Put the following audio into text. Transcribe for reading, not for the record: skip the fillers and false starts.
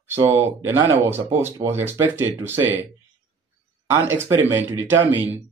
So the learner was expected to say an experiment to determine